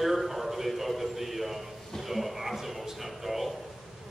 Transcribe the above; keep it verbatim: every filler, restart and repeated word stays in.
Part, but they thought that the, um, the Optima was kind of dull.